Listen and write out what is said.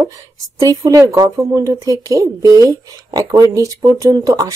স্ত্রী ফুলের গর্ভমুণ্ড থেকে বেয়ে একেবারে নিচ পর্যন্ত।